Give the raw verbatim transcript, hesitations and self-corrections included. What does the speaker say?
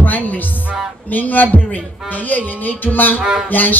Primaries, menyiwa bere yɛyɛ yɛn adwuma yɛn.